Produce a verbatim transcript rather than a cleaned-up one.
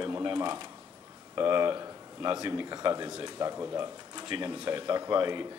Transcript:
Nema e, nazivnika H D Z, tako da činjenica je takva i